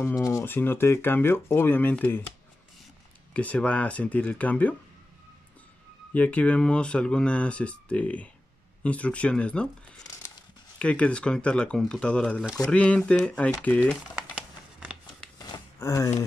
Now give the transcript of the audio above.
Como si noté cambio, obviamente que se va a sentir el cambio. Y aquí vemos algunas instrucciones, ¿no? Que hay que desconectar la computadora de la corriente, hay que